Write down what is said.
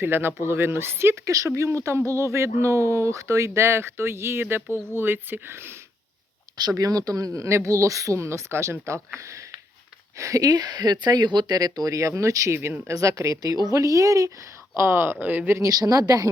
Наполовину сітки, щоб йому там було видно, хто йде, хто їде по вулиці, щоб йому там не було сумно, скажімо так. І це його територія. Вночі він закритий у вольєрі, а вірніше, на день.